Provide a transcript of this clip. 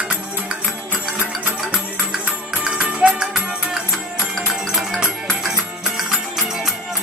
(no speech)